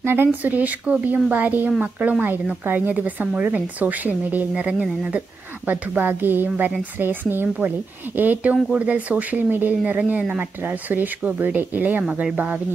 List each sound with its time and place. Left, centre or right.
0.0 s speech: right; by 5.2 s centre
5.7 s speech: right
12.0 s speech: centre